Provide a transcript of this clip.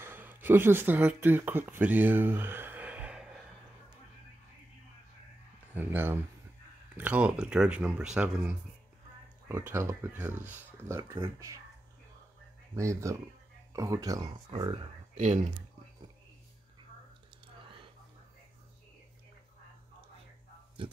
So just thought I'd do a quick video and call it the Dredge Number 7 Hotel because that dredge made the hotel or inn.